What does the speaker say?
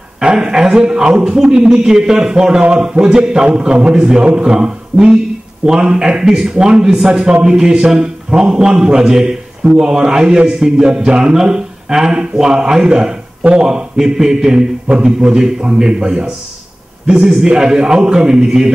And as an output indicator for our project outcome, what is the outcome? We want at least one research publication from one project to our IAI Springer journal, and or either or a patent for the project funded by us. This is the outcome indicator.